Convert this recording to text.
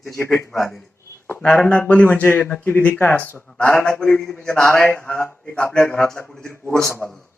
त्याची इफेक्ट मिळालेली. नारायण नागबली म्हणजे नक्की विधी काय असतो हा? नारायण नागबली विधी म्हणजे नारायण हा एक आपल्या घरातला कुणीतरी पूर्वज समजला जातो.